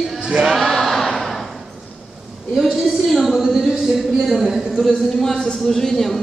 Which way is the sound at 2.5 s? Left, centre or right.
Centre.